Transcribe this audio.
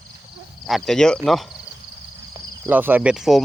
อาจจะเยอะเนาะ เราใส่เบ็ดโฟม